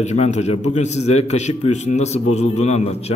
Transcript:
Ercüment Hoca. Bugün sizlere kaşık büyüsünün nasıl bozulduğunu anlatacağım.